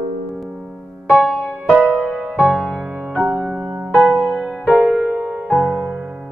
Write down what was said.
(no speech)